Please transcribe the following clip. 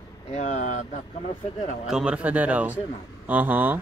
É a da Câmara Federal. Câmara Federal. Aham.